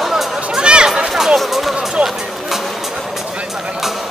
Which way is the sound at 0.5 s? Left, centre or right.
Right.